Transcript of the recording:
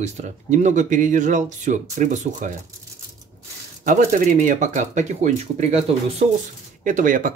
Быстро. Немного передержал, все, рыба сухая. А в это время я пока потихонечку приготовлю соус. Этого я пока